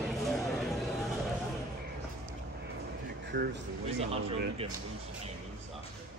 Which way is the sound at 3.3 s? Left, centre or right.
Right.